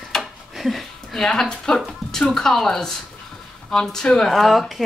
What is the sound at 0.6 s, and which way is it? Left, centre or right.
A woman's voice, centre.